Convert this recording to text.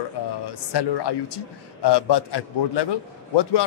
cellular IoT, but at board level. What we are